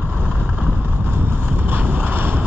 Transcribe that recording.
(no speech)